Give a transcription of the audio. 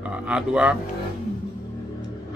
A2.